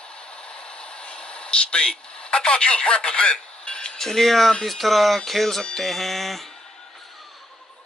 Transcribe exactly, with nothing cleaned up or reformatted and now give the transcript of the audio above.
Speak. I thought you was representing. चलिए आप इस तरह खेल सकते हैं।